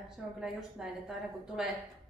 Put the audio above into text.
Se on kyllä just näin, että aina kun tulee